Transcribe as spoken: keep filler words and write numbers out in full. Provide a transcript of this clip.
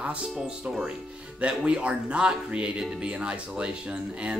Gospel story, that we are not created to be in isolation, and